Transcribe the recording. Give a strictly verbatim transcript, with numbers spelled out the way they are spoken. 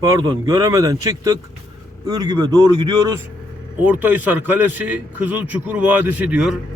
Pardon, Göreme'den çıktık. Ürgüp'e doğru gidiyoruz. Ortahisar Kalesi, Kızılçukur Vadisi diyor.